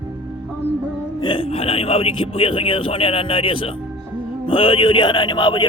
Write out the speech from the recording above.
예, 하나님 아버지 기쁘게 성에서 손해난 날에서 어디 우리 하나님 아버지.